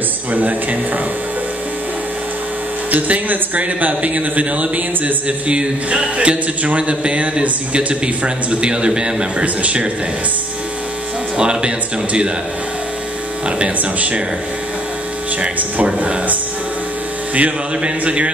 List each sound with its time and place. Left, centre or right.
0.3 s speech: right
2.9 s a man's voice: right
11.3 s a man's voice: right
13.7 s speech: right
15.4 s speech: right